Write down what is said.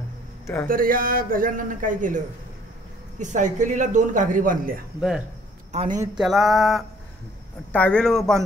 तर या गजाननानं काय केलं की सायकलीला दोन घागरी बांधल्या आणि त्याला टावेल.